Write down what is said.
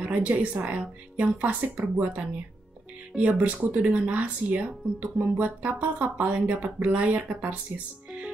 Raja Israel, yang fasik perbuatannya. Ia bersekutu dengan Ahazia untuk membuat kapal-kapal yang dapat berlayar ke Tarsis.